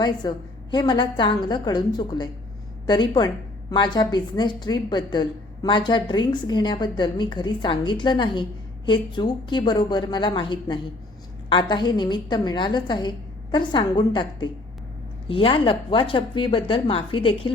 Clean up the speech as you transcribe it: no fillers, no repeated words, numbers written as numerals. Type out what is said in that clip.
हे मला चांगलं कळून चुकलंय. तरी पण माझ्या बिझनेस ट्रीपबद्दल, माझ्या ड्रिंक्स घेण्याबद्दल मी घरी सांगितलं नाही, हे चूक की बरोबर मला माहीत नाही. आता हे निमित्त मिळालंच आहे तर सांगून टाकते. या लपवाछपवीबद्दल माफी देखील.